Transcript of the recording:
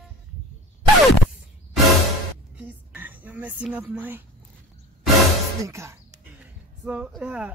Please, you're messing up my sneaker. So yeah.